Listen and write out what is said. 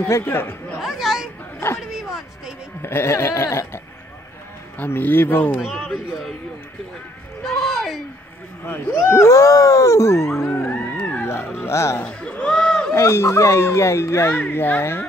Picked it. Okay, do whatever you want, Stevie. I'm evil. No. Woo! La la. Hey, hey, hey, hey, hey.